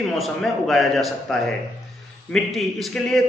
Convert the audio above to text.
मौसम में उगाया जा सकता है। मिट्टी, इसके लिए।